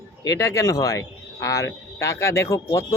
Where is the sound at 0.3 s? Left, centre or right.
Left.